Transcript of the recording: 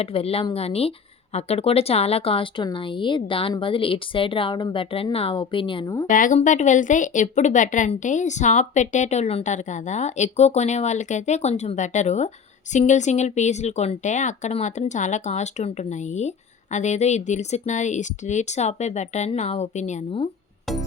వెళ్ళాం కానీ అక్కడ కూడా చాలా కాస్ట్ ఉన్నాయి. దాని బదులు ఇటు సైడ్ రావడం బెటర్ అని నా ఒపీనియన్. బేగంపేట వెళ్తే ఎప్పుడు బెటర్ అంటే షాప్ పెట్టేటోళ్ళు ఉంటారు కదా, ఎక్కువ కొనే వాళ్ళకైతే కొంచెం better. Single single పీసులు కొంటే అక్కడ మాత్రం చాలా కాస్ట్ ఉంటున్నాయి. అదేదో ఈ దిల్సుఖ్నగర్ ఈ స్ట్రీట్ షాపే బెటర్ అని నా ఒపీనియను.